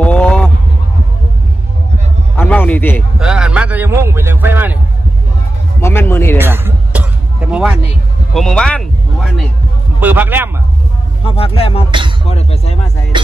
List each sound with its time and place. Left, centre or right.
0.0 s a sound: centre
2.3 s a sound: centre
5.8 s speech: centre
6.3 s music: centre
7.5 s speech: centre
11.2 s speech: centre
13.1 s music: centre